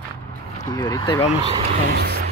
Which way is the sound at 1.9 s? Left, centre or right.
Right.